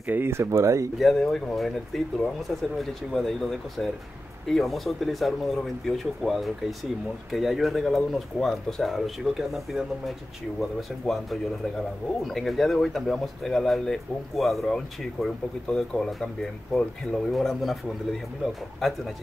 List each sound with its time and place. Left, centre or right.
0.0 s speech: right
0.3 s speech: right
0.9 s speech: centre
2.8 s speech: centre
12.2 s speech: centre